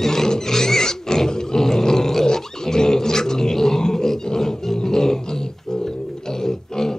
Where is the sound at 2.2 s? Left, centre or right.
Centre.